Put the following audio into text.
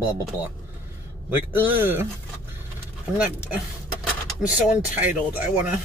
Blah, blah, blah. Like, ugh, I'm so entitled. I want to.